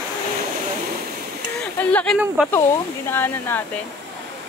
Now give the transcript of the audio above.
Ang laki ng bato, oh. Dinaanan natin.